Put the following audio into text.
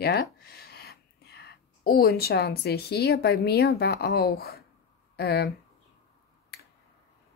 Ja. Und schauen Sie hier, bei mir war auch